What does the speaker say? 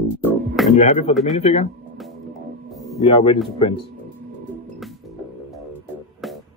When you're happy for the minifigure, we are ready to print.